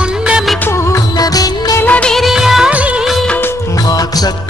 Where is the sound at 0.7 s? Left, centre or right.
Left.